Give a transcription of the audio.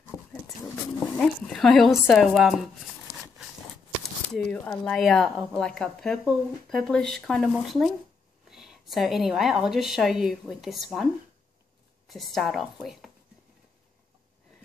That's a little bit annoying there. I also do a layer of like a purplish kind of mottling. So anyway, I'll just show you with this one to start off with.